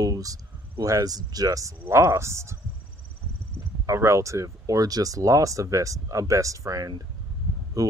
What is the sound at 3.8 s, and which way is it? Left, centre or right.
Speech, right.